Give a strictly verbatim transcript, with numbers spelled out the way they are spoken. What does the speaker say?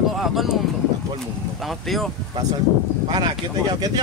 A todo el mundo. A todo el mundo. Estamos activos. Pasa. Pana, ¿qué te llama? ¿Qué te